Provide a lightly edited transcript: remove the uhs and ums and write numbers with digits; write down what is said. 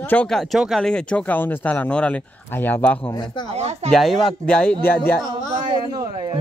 Choca, choca, le dije, choca, ¿dónde está la Nora? Le dije, allá abajo, me. De ahí va, de ahí, de ahí, de ahí.